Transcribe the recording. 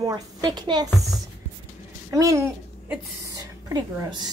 More thickness. I mean, it's pretty gross.